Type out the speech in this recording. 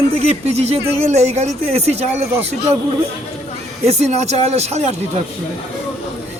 এখান থেকে পিজি যেতে গেলে এই গাড়িতে এসি চালালে 10 লিটার পড়বে, এসি না চালালে 8.5 লিটার পড়বে।